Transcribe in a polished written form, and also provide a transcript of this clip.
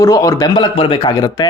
ಅವ್ರ ಬೆಂಬಲಕ್ಕೆ ಬರಬೇಕಾಗಿರುತ್ತೆ.